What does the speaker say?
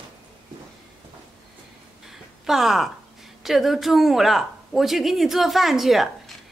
爸，这都中午了，我去给你做饭去。